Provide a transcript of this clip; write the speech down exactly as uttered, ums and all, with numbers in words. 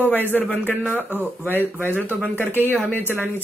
Visor बंद करना, visor तो बंद करके ही हमें चलानी।